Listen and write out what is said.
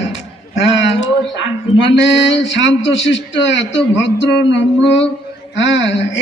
হ্যাঁ, মানে শান্তশিষ্ট, এত ভদ্র নম্র, হ্যাঁ।